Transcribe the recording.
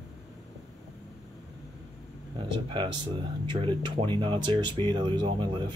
As I pass the dreaded 20 knots airspeed, I lose all my lift.